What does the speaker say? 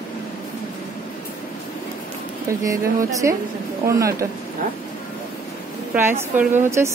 এটা হচ্ছে ওড়নাটা। প্রাইস পড়বে হচ্ছে।